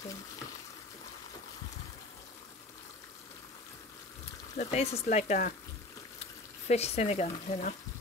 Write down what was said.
The taste is like a fish sinigang, you know.